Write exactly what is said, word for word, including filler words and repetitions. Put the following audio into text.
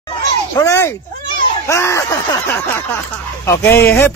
Hooray! Okay, hip.